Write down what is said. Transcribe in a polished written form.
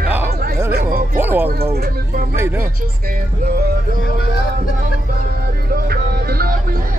Oh, yeah, they were quarter walking mode. You made them.